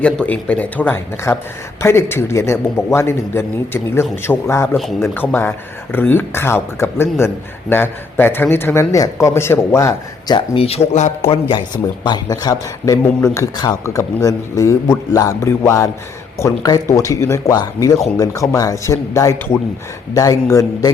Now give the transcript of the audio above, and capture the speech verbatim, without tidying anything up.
ยื่นตัวเองไปไหนเท่าไหร่นะครับไพ่เด็กถือเหรียญเนี่ยบ่งบอกว่าในหนึ่งเดือนนี้จะมีเรื่องของโชคลาภเรื่องของเงินเข้ามา หรือข่าวเกี่ยวกับเรื่องเงินนะแต่ทั้งนี้ทั้งนั้นเนี่ยก็ไม่ใช่บอกว่าจะมีโชคลาภก้อนใหญ่เสมอไปนะครับในมุมหนึ่งคือข่าวเกี่ยวกับเงิน หรือบุตรหลานบริวาร คนใกล้ตัวที่อายุน้อยกว่า มีเรื่องของเงินเข้ามา เช่น ได้ทุน ได้เงินได้